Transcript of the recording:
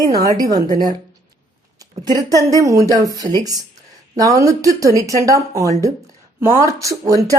நாடி வந்தனர். திருத்தந்தை மூன்றாம் ஃபெலிக்ஸ் 492ஆம் ஆண்டு மார்ச் 1ஆம்.